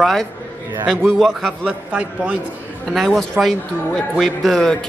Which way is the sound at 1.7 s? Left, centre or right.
Centre.